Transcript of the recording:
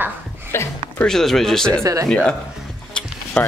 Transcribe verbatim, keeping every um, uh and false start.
Pretty sure that's what you just said. Said, yeah. All right.